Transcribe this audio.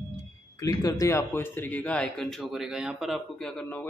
Click करते ही आपको इस तरीके का आइकन शो करेगा। यहाँ पर आपको क्या करना होगा,